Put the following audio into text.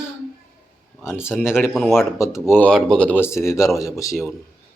आणि संध्याकाळी पण वाट बघत बसते ती दरवाजापाशी येऊन.